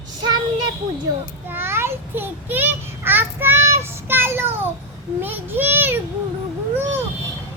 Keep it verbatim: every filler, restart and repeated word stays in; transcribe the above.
সামনে পুজো। কাল থেকে আকাশ কালো, মেঘের গুরু গুরু।